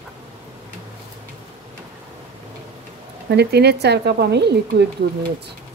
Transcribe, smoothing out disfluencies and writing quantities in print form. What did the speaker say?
মানে 3-4 কাপ আমি লিকুইড দুধ নিয়েছি।